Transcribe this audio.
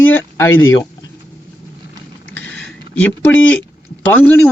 ஐதீகம். இப்படி பங்குனி.